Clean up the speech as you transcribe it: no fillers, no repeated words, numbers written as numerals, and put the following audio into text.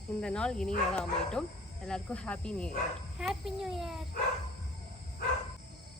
இந்த நாள் இனிய நாளாக அமையட்டும். எல்லாருக்கும் happy new year. Happy new year.